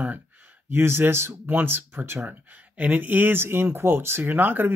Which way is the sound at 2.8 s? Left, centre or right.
Right.